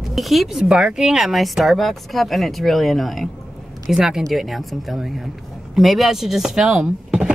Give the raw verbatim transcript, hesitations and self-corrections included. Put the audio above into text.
He keeps barking at my Starbucks cup and it's really annoying. He's not gonna do it now because I'm filming him. Maybe I should just film.